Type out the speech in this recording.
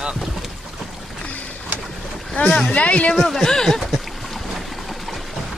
Non, non, là, il est mauvais.